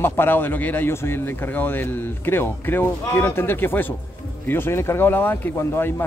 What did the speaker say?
Más parado de lo que era, yo soy el encargado del... Quiero entender que fue eso, que yo soy el encargado de la banca y cuando hay más